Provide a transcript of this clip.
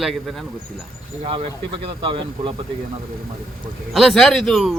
ಆಗಿದ್ದಾನೆ ನನಗೆ ಗೊತ್ತಿಲ್ಲ. ಈಗ ಆ ವ್ಯಕ್ತಿ ಬಗ್ಗೆ ತಾವೇನು ಕುಲಪತಿಗೆ ಏನಾದರೂ ಇದು ಮಾಡಿ ಕೊಟ್ಟಿರಿ? ಅಲ್ಲ ಸರ್, ಇದು.